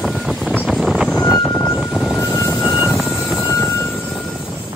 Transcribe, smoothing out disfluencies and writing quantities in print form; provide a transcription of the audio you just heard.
(no speech)